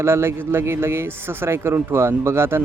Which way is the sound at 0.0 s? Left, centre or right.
Right.